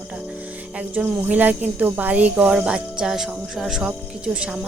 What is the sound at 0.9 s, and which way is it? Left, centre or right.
Speech, right.